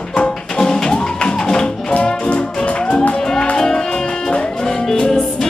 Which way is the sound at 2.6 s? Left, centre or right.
Left.